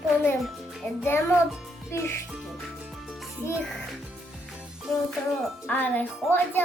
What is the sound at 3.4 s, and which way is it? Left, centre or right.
Speech, left.